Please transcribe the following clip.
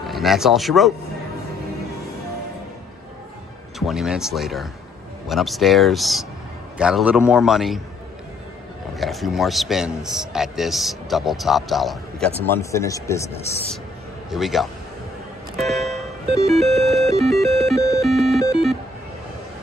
And that's all she wrote. 20 minutes later, went upstairs, got a little more money, and got a few more spins at this double top dollar. We got some unfinished business. Here we go.